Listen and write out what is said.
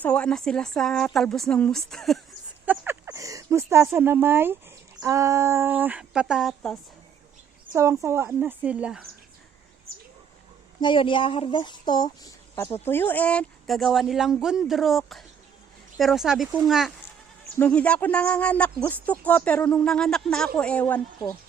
Sawa na sila sa talbos ng mustasa. Mustasa na may patatas. Sawang-sawa na sila. Ngayon, i-harvest to, patutuyuin, gagawa nilang gundruk. Pero sabi ko nga, nung hindi ako nanganganak, gusto ko, pero nung nanganak na ako, ewan ko.